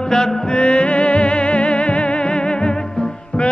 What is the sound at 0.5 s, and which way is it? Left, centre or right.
Music, left.